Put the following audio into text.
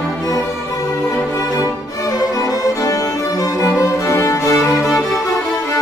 (no speech)